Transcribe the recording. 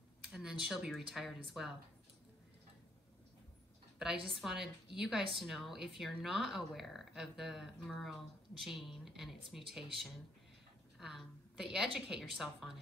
And then she'll be retired as well. But I just wanted you guys to know, if you're not aware of the MERRL gene and its mutation, that you educate yourself on it.